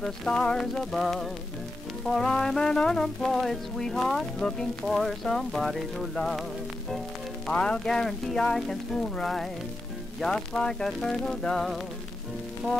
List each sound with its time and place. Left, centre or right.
0.0 s speech: centre
0.7 s speech: centre
3.3 s speech: centre
4.4 s speech: centre
4.8 s speech: centre
7.5 s speech: centre